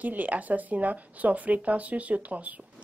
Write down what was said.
Et assassinats sont fréquents sur ce tronçon.